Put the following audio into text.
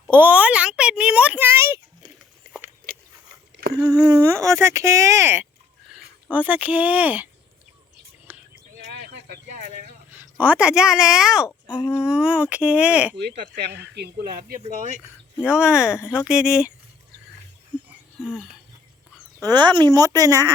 โอ้หลังเป็ดมีมดไง โอซาเค โอซาเค ค่อยตัดหญ้าแล้ว อ๋อตัดหญ้าแล้วอ๋อโอเค ปุ๋ยตัดแต่งกิ่งกุหลาบเรียบร้อย ยกเออยกดีดีๆ เออ มีมดด้วยนะ